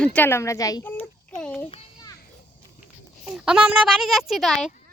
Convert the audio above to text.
চলো আমরা যাই। ওমা আমরা বাড়ি যাচ্ছি তাই।